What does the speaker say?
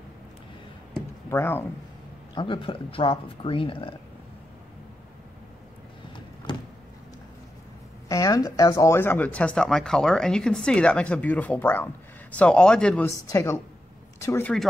Brown. I'm going to put a drop of green in it. And as always, I'm going to test out my color, and you can see that makes a beautiful brown. So all I did was take 2 or 3 drops.